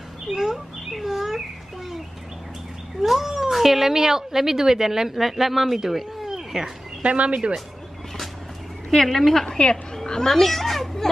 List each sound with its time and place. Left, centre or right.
0.3 s speech: centre
0.8 s a sound: centre
3.3 s cat: centre
3.5 s a woman's voice: centre
6.2 s a sound: centre
7.0 s speech: right
8.9 s a woman's voice: centre
9.5 s a woman's voice: left
10.0 s speech: centre